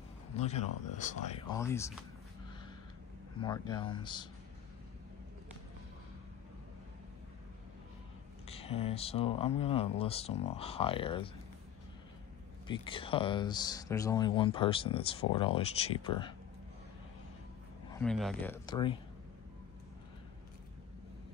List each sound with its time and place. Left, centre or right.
0.4 s speech: centre
3.4 s speech: centre
8.5 s speech: centre
12.6 s speech: centre
17.9 s speech: centre